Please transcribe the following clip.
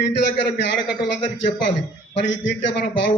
ఇంటి దగ్గర మీ ఆడకట్టలందరికీ చెప్పాలి, మనం ఇది తింటే మనం బాగు.